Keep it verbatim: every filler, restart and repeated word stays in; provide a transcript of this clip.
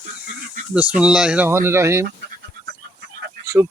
বিসমুল্লাহ রহমান রাহিম।